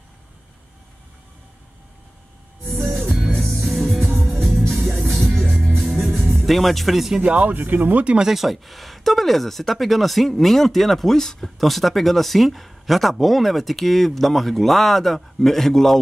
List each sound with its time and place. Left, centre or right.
3.3 s music: centre
6.0 s music: centre
7.2 s speech: right
7.4 s speech: right
8.2 s speech: centre
11.5 s speech: centre